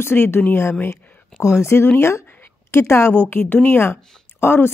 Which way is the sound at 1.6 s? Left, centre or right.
Left.